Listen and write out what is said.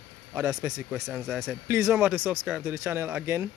other specific questions. As I said, please remember to subscribe to the channel again.